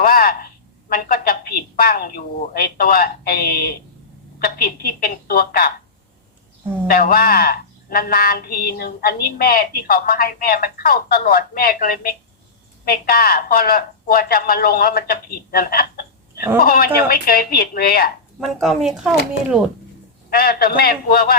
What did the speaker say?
ว่ามันก็จะผิดบ้างอยู่ ไอ้ตัวไอ้จะผิดที่เป็นตัวกลับ แต่ว่านานๆทีนึง อันนี้แม่ที่เขามาให้แม่มันเข้าตลอดแม่ก็เลยไม่กล้าเพราะเรากลัวจะมาลงแล้วมันจะผิดนะ เพราะมันยังไม่เคยผิดเลยอ่ะ มันก็มีเข้ามีหลุด เออแต่แม่กลัวว่า